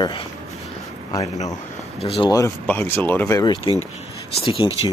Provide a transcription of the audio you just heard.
I don't know. There's a lot of bugs, a lot of everything sticking to.